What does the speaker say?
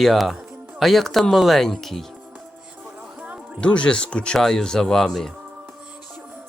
А як там маленький? Дуже скучаю за вами.